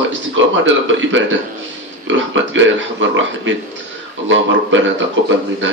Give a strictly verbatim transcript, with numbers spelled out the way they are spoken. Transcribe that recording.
Istiqomah dalam beribadah. Birahmatika ya arhamar rahimin. Allahumma rabbana taqabbal minna.